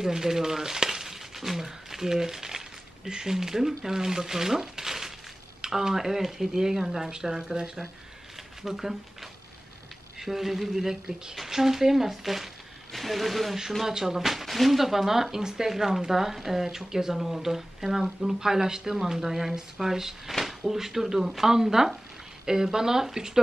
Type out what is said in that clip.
Gönderiyorlar mı diye düşündüm. Hemen bakalım. Aa evet, hediye göndermişler arkadaşlar. Bakın. Şöyle bir bileklik. Çantaya mı assak? Ya da durun şunu açalım. Bunu da bana Instagram'da çok yazan oldu. Hemen bunu paylaştığım anda, yani sipariş oluşturduğum anda bana 3-4